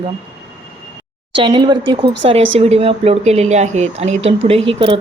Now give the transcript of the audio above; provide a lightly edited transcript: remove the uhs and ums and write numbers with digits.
चॅनेलवरती खूप सारे असे व्हिडिओ मी अपलोड केलेले आहेत आणि इथून पुढेही करत.